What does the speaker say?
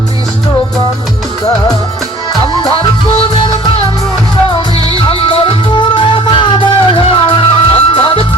কৃষ্ণ বান্দা, আন্ধারপুরের মানুষ আমি, আন্ধারপুরের মানুষ। আন্ধার।